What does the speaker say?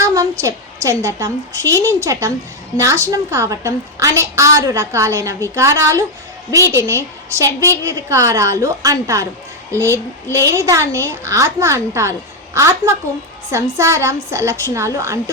పరిణామం చెందటం, క్షీణించటం, నాశనం కావటం అనే 6 రకాలైన వికారాలు. వీటిని షడ్వికారాలు అంటారు. లేనిదాన్నే ఆత్మ అంటారు. ఆత్మకు సంసారం లక్షణాలు అంటూ.